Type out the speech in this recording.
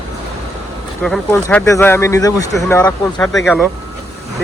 তো এখন কোন সাইড দিয়ে যায় আমি নিজে বুঝতেছি না, ওরা কোন সাইড দিয়ে গেল।